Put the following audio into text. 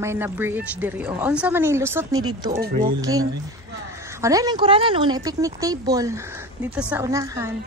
May na bridge diri oh. Unsa man ni lusot ni didto og walking. Ano lang kuranan una picnic table dito sa unahan.